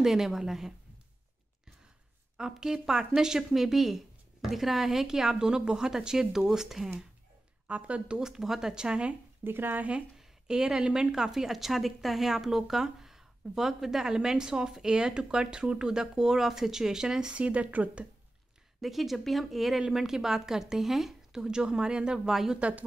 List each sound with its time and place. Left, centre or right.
0.0 s speech: centre
2.6 s speech: centre
7.6 s speech: right
8.2 s speech: centre
9.4 s speech: right
10.1 s speech: centre
17.3 s speech: right
18.8 s speech: centre
22.6 s speech: right